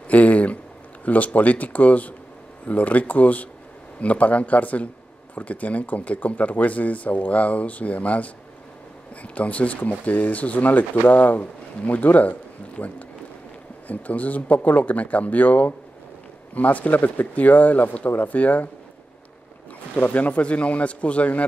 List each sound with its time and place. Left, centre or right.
0.1 s speech: left
20.0 s speech: left